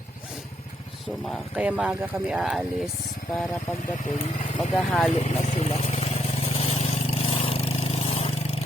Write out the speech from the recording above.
So, kaya maaga kami aalis para pagdating, maghahalo na sila.